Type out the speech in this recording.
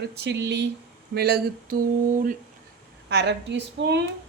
Chilli மிளகுத்தூள் அரை teaspoon.